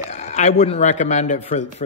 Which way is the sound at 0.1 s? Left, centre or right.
Left.